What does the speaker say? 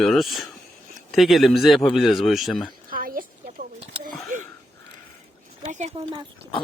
Tek elimizle yapabiliriz bu işlemi. Hayır, yapamayız. Ben yapamaz.